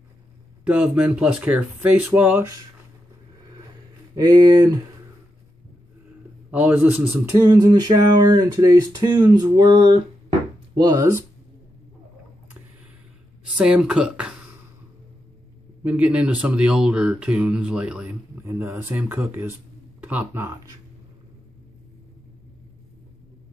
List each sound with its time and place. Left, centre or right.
0.7 s speech: centre
4.1 s speech: centre
6.5 s speech: centre
13.6 s speech: centre
15.8 s speech: centre